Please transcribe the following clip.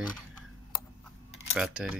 Battery.